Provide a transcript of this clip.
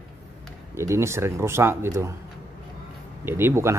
Jadi ini sering rusak gitu. Jadi bukan